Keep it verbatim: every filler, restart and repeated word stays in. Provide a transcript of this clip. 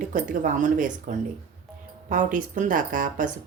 కొద్దిగా వామును వేసుకోండి. పావు టీ స్పూన్ దాకా పసుపు.